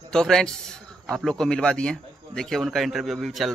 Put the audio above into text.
तो फ्रेंड्स आप लोग को मिलवा दिए, देखिए उनका इंटरव्यू अभी चल।